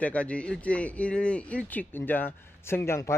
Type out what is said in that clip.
때까지 일찍 이제 성장.